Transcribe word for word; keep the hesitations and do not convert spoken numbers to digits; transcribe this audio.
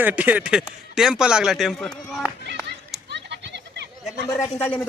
Temp लागला, temp. एक number batting चालली.